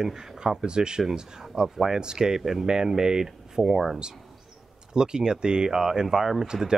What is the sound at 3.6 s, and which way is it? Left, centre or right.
Speech, centre.